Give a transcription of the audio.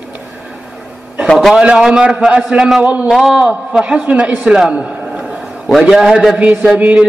فقال عمر: فأسلم والله، فحسن إسلامه، وجاهد في سبيل.